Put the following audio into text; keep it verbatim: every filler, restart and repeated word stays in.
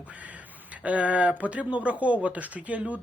Е, потрібно враховувати, що є люди.